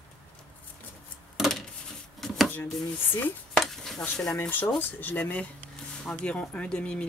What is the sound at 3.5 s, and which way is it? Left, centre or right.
Dishes, centre.